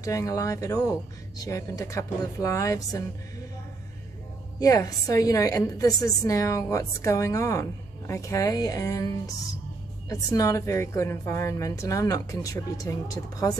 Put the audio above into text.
Doing a live at all. She opened a couple of lives and yeah, so, you know, and this is now what's going on, okay? And it's not a very good environment, and I'm not contributing to the positive.